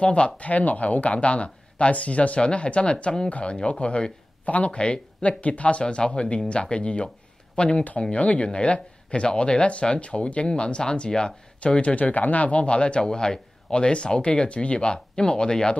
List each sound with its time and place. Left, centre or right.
0.0 s speech: left
0.4 s speech: left
11.8 s speech: left